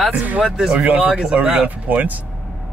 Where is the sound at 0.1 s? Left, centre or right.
Right.